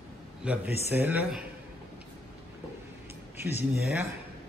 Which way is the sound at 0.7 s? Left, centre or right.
Left.